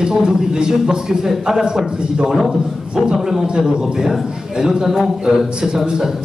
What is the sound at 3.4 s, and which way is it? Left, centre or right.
A man's voice, right.